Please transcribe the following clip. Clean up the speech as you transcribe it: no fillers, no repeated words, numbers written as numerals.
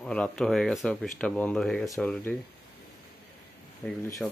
রাত্র হয়ে গেছে, অফিসটা বন্ধ হয়ে গেছে অলরেডি। এগুলি সব।